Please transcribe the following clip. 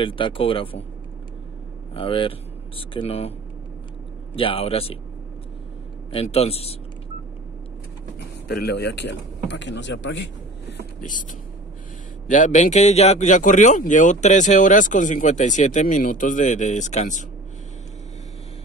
El tacógrafo. A ver, es que no. Ya, ahora sí. Entonces, pero le doy aquí algo para que no se apague. Listo. Ya ven que ya corrió. Llevo 13 horas con 57 minutos de descanso.